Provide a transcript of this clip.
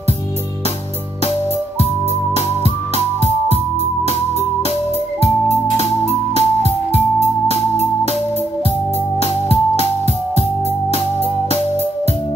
(no speech)